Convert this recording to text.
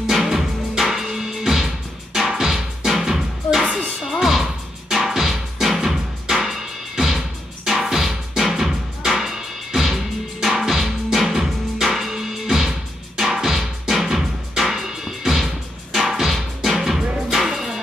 Oh, this is soft.